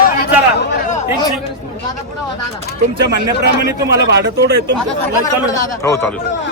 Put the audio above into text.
विचारा त्यांची. तुमच्या म्हणण्याप्रमाणे तुम्हाला भाडं तोड आहे तुमचं. चालू आहे. हो, चालू.